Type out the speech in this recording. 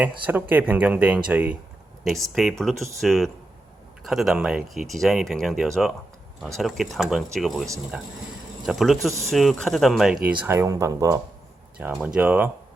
새롭게 변경된 저희 넥스페이 블루투스 카드 단말기 디자인이 변경되어서 새롭게 한번 찍어 보겠습니다. 자, 블루투스 카드 단말기 사용 방법. 자, 먼저